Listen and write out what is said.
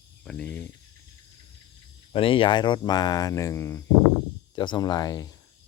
วันนี้ย้ายรถมาหนึ่งเจ้าส้มลาย